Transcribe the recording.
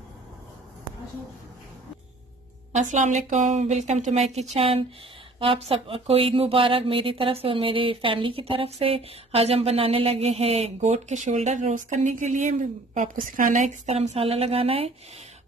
अस्सलाम वालेकुम, welcome to my kitchen. आप सबको ईद मुबारक मेरी तरफ से और मेरी फैमिली की तरफ से। आज हम बनाने लगे हैं गोट के शोल्डर रोस्ट करने के लिए। आपको सिखाना है किस तरह मसाला लगाना है।